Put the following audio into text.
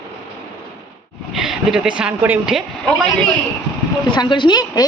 দুটোতে স্নান করে উঠে। তুই স্নান করিস নি?